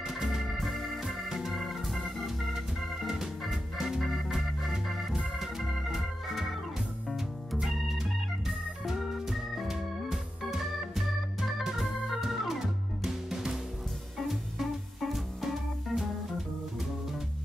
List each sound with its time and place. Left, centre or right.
0.0 s organ: centre
0.6 s organ: centre
1.0 s organ: centre
1.7 s organ: centre
4.3 s organ: centre
7.6 s organ: centre
11.8 s organ: centre
13.0 s music: centre
15.0 s music: centre
15.4 s music: centre